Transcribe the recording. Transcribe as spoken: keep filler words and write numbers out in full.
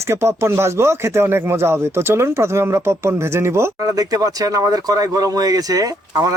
আজকে পপকর্ন ভাজবো, খেতে অনেক মজা হবে। তো চলুন প্রথমে আমরা পপকর্ন ভেজে নিব। আপনারা দেখতে পাচ্ছেন আমাদের কড়াই গরম হয়ে গেছে। আমার।